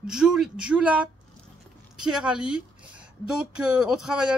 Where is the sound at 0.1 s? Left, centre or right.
Centre.